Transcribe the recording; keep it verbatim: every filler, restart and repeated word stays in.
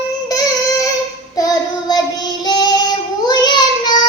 கொண்டு தருவதிலே உயர்.